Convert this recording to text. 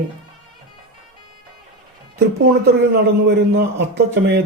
തൃപ്പൂണിത്തുറയിൽ നടന്നുവരുന്ന അത്തച്ചമയ.